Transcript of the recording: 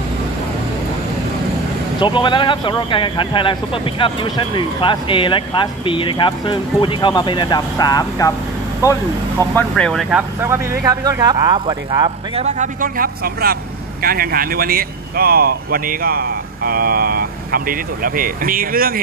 จบลงไปแล้วนะครับสำหรับการแข่งขัน Thailand Super Pickup Division 1 Class A และ Class B นะครับ ซึ่งผู้ที่เข้ามาเป็นอันดับ 3 กับต้น Common Rail นะครับสวัสดีครับพี่ต้นครับ ครับสวัสดีครับ เป็นไงบ้างครับพี่ต้นครับสำหรับการแข่งขันในวันนี้ ก็วันนี้ก็ทำดีที่สุดแล้วพี่ มีเรื่อง